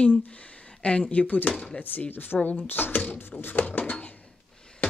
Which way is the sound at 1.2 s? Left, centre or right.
Left.